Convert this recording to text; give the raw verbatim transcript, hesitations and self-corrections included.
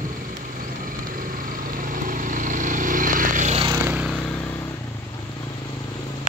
(no speech)